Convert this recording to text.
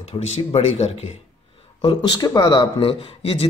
थोड़ी सी बड़ी करके। और उसके बाद आपने ये।